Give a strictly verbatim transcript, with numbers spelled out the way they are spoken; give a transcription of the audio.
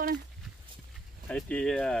Hãy tia.